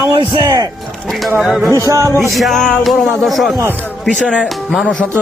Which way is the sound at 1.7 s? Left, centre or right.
Right.